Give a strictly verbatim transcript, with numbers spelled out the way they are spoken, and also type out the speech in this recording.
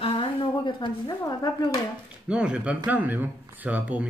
À un euro quatre-vingt-dix-neuf, on va pas pleurer. Hein. Non, je vais pas me plaindre, mais bon, ça va pas au